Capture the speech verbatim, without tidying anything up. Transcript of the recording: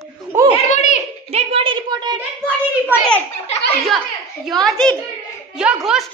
Oh. Dead body! Dead body reported! Dead body reported! You're, you're the... You're ghost.